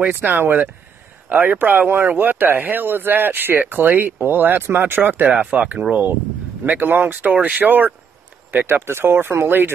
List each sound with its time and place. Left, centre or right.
0.0 s speech: right